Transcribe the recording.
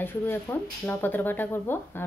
শুধু এখন লাউ পাতার বাটা করব আর।